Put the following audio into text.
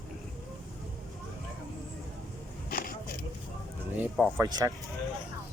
อันนี้ปอกไฟแช็ก